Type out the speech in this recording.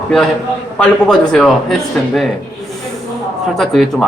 그냥 빨리 뽑아주세요 했을 텐데 살짝 그게 좀.